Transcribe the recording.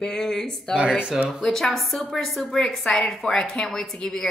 By herself. Which I'm super, super excited for. I can't wait to give you guys